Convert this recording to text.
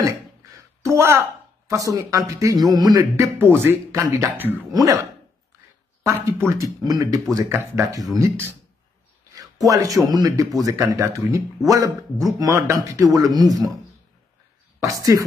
Ne trois façons entité ñoo mën a déposer candidature. Mu ne la parti politique mën na déposer candidature nit, coalition mën na déposer candidature nit, wala groupement d'entité wala mouvement. Pastef.